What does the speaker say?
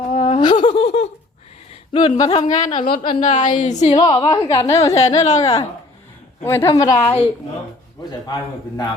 รุ่นมาทำงานเอารถอันใดสี่ล้อมาคือกันได้บ่แชนได้เรากะ โอ้ยธรรมดาอีก เนาะ ว่าสายพานมันเป็นน้ำ